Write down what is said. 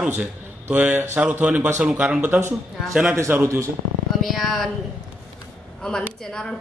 છે તો એ સારું થવાની પાછળનું કારણ બતાવશો? હા. શેનાથી સારું થયું છે? અમે આ અમારા નીચે નારાયણ.